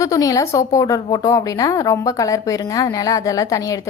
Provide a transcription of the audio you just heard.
துணியெல்லாம் soap powder போட்டோம் அப்படின்னா ரொம்ப கலர் போயிருங்க. அதனால அதெல்லாம் தனியாக எடுத்து.